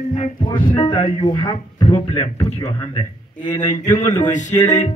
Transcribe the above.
Any person that you have problem, put your hand there. E nan gingu lugun sheli.